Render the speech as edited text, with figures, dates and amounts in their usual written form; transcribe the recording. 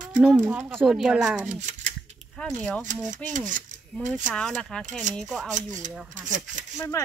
นุ่ม หอมกับ สูตรโบราณ ข้าวเหนียวหมูปิ้งมื้อเช้านะคะ แค่นี้ก็เอาอยู่แล้วค่ะ ไม่